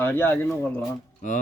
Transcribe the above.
Atiakino kulo.